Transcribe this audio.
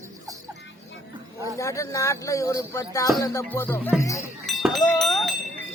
கொஞ்ச நாட்டுல ஒரு 10 ஆம்பளை இருந்தா போதும். ஹலோ.